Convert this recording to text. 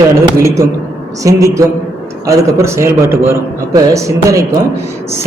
விழிக்கும், சிந்திக்கும், அதுக்கப்புறம் செயல்பாட்டுக்கு வரும். அப்போ சிந்தனைக்கும்